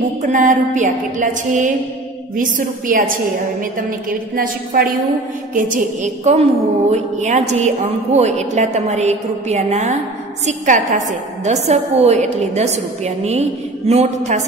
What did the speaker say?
બુકના રૂપિયા કેટલા છે? 20 રૂપિયા છે. હવે મેં તમને કેવી રીતના શીખવાડ્યું કે જે એકમ હોય ત્યાં જે અંક હોય એટલા તમારે 1 રૂપિયાના સિક્કા થશે. દશક હોય એટલે 10 રૂપિયાની નોટ થશે.